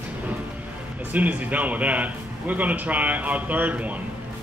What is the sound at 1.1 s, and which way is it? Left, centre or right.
Speech, right.